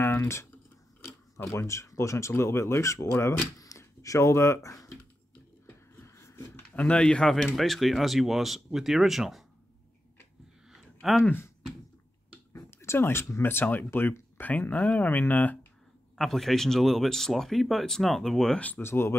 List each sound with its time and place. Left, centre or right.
0.0 s a sound: left
1.5 s speech: left
6.0 s a sound: left
6.7 s speech: centre
11.0 s speech: centre
11.2 s speech: left
12.5 s speech: left
16.2 s speech: centre
18.8 s speech: left